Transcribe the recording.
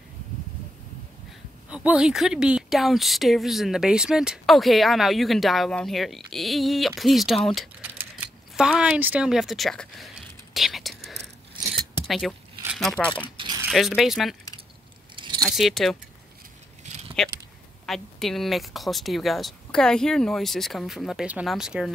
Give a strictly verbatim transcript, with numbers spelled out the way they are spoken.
Well, he could be downstairs in the basement. Okay, I'm out. You can die alone here. Yeah, please don't. Fine, Stan, we have to check. Damn it. Thank you. No problem. There's the basement. I see it too. Yep. I didn't even make it close to you guys. Okay, I hear noises coming from the basement. I'm scared now.